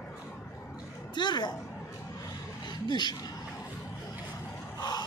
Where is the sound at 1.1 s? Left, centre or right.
Left.